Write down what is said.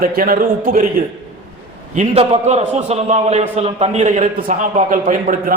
கிணறு உப்பு கரிக்குது. இந்த பக்கம் ரசூல் ஸல்லல்லாஹு அலைஹி வஸல்லம் தண்ணீரை இறைத்து சஹாபாக்கள் பயன்படுத்தினாங்க.